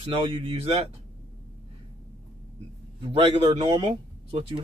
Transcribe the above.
Snow, you'd use that. Regular normal is what you would.